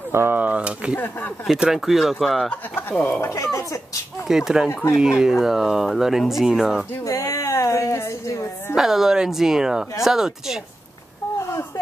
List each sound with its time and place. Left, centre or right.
0.1 s speech: right
0.4 s speech: right
0.9 s speech: left
1.6 s speech: centre
3.2 s speech: left
4.3 s speech: centre
7.1 s a sound: left
8.7 s speech: centre
11.3 s a sound: left